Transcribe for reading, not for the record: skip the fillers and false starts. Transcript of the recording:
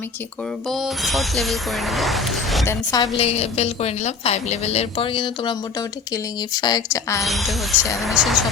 কি করব, fourth level করে নেব, দেন 5 লেভেল করে নিলাম। 5 লেভেলের পর কিন্তু তোমরা মোটামুটি killing effect and হচ্ছে অ্যানিমেশন সব।